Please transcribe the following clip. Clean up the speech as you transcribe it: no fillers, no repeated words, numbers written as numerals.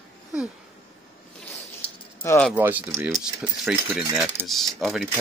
Rise of the Reels. Put the £3 in there because I've only paid.